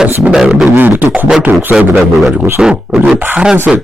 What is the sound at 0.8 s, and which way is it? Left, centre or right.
Speech, right.